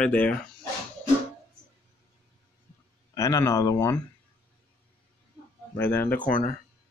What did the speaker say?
Right there. And another one right there in the corner.